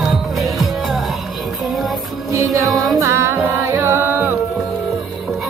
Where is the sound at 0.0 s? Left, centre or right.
Centre.